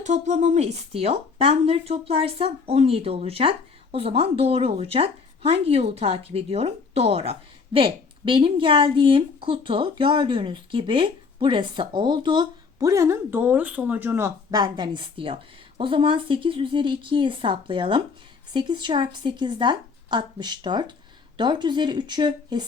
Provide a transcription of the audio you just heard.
Toplamamı istiyor. Ben bunları toplarsam 17 olacak. O zaman doğru olacak. Hangi yolu takip ediyorum? Doğru. Ve benim geldiğim kutu gördüğünüz gibi burası oldu. Buranın doğru sonucunu benden istiyor. O zaman 8 üzeri 2'yi hesaplayalım. 8 çarpı 8'den 64. 4 üzeri 3'ü